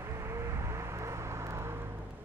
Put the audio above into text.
(no speech)